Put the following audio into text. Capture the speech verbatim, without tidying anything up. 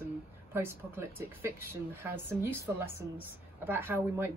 Post-apocalyptic fiction has some useful lessons about how we might